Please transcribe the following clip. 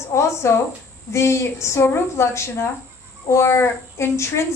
Also, the Swarup Lakshana, or intrinsic.